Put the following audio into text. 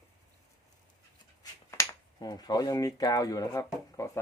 เขายังมีกาวอยู่นะครับก็